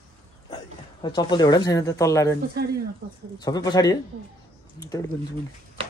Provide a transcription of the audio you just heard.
खै चप्पल त एउटा पनि छैन त तल लाएर नि। सबै पछाडि है। त्यो एउटा।